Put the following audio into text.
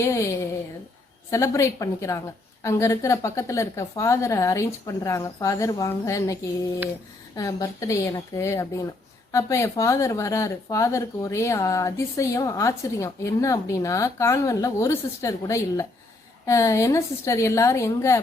Celebrate பண்ணிக்கிறாங்க. அங்கே இருக்கிற பக்கத்தில் இருக்க ஃபாதரை அரேஞ்ச் பண்ணுறாங்க. ஃபாதர் வாங்க, இன்னைக்கு பர்த்டே எனக்கு அப்படின்னு. அப்போ என் ஃபாதர் வராரு. ஃபாதருக்கு ஒரே அதிசயம், ஆச்சரியம். என்ன அப்படின்னா, கான்வென்ட்ல ஒரு சிஸ்டர் கூட இல்லை. என்ன சிஸ்டர் எல்லாரும் எங்க?